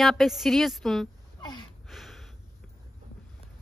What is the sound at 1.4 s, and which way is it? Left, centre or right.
Gasp, centre.